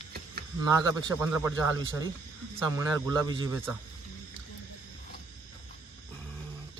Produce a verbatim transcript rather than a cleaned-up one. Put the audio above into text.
नागापेक्षा पंधरा पट जहाल विषारी चा मण्यार गुलाबी जिभेचा.